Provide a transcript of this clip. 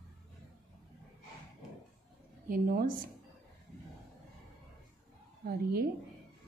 ये नोज़ और ये।